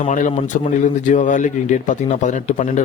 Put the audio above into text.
மாநிலம் Mansoor மண்டியிலிருந்து Jeeva garlic. Date பார்த்தீங்கன்னா 18/12.